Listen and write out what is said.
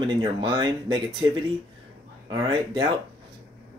In your mind, negativity, all right, doubt.